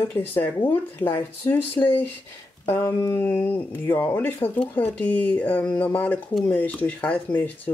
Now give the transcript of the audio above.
Wirklich sehr gut, leicht süßlich. Ja, und ich versuche die normale Kuhmilch durch Reismilch zu